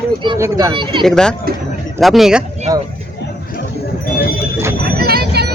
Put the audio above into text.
1.10. 1.10. गापणी आहे का? हो.